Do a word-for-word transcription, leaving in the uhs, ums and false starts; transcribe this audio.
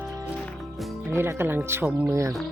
อันนี้เรากำลังชมเมือง